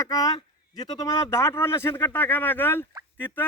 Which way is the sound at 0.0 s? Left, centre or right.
Left.